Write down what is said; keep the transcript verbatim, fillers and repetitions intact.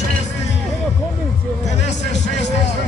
pedeset šesta.